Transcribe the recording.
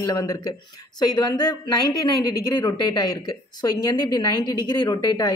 வந்திருக்கு. ஸோ இது வந்து 90 90 டிகிரி ரொட்டேட் ஆயிருக்கு. ஸோ இங்கேருந்து இப்படி 90 டிகிரி ரொட்டேட்.